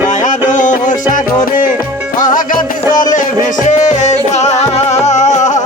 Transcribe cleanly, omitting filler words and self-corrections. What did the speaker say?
মায়ার সাগরে অগাধ জলে ভেসে যায়।